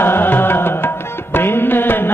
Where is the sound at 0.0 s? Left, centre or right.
Left.